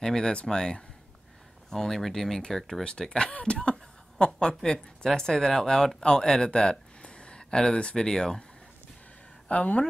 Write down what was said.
Maybe that's my only redeeming characteristic. I don't know. Did I say that out loud? I'll edit that out of this video. One